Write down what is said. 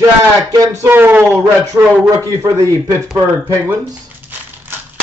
Jack Guentzel, retro rookie for the Pittsburgh Penguins.